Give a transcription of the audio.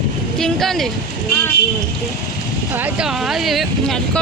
ತಿನ್ಕೊಂಡು ಕಿಲೋಮೀಟ್ರ್ ಐತೆ. ಆಯ್ತು, ನಡ್ಕೊ.